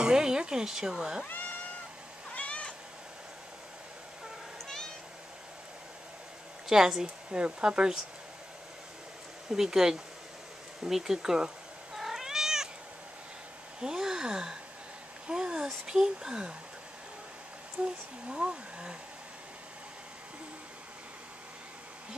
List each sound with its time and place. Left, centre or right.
0.0 s speech: centre
2.3 s cat: left
4.6 s meow: centre
6.7 s a woman's voice: centre
9.5 s a woman's voice: centre
10.8 s cat: centre
13.7 s gasp: centre
15.2 s a sound: centre
15.9 s a woman's voice: centre
17.8 s speech: right